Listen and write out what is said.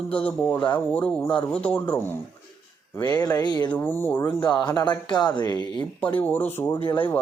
போல ஒரு உணர்வு தோன்றும். வேலை எதுவும் ஒழுங்காக நடக்காது. இப்படி ஒரு சூழ்நிலை.